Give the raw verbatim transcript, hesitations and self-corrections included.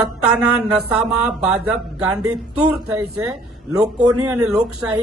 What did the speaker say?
સત્તાના નશામાં ભાજપ ગાંડી તૂર થઈ છે. લોકોની અને લોકશાહી.